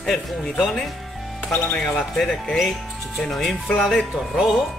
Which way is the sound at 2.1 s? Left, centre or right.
Centre.